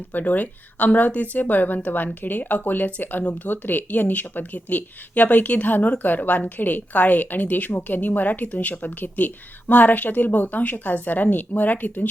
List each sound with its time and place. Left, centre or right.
0.1 s speech: left